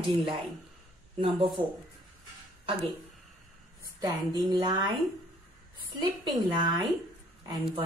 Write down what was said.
Line. Number 4. Again, standing line, sleeping line and one.